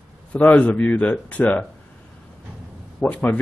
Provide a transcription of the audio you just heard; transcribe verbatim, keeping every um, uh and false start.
For those of you that uh, watch my